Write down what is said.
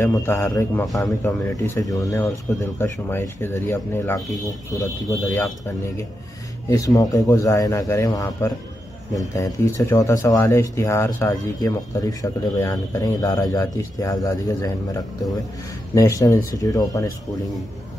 मुतहर्रिक मकामी कम्युनिटी से जुड़ने और उसको दिलकश नुमाइश के ज़रिए अपने इलाके की खूबसूरती को दरियाफ़्त करने के इस मौके को ज़ाया ना करें, वहाँ पर मिलते हैं। तीसरा चौथा सवाल है, इश्तिहार साजी के मुख्तलिफ़ शक्लें बयान करें। इदारा जाती इश्तिहार साजी के जहन में रखते हुए national institute open schooling.